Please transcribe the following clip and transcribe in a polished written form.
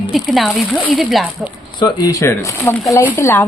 Thick navy blue, ఇది black. So ఈ shade. Light.